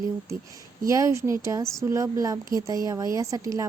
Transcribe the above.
होती. या योजनेचा सुलभ लाभ घेता यावा यासाठी.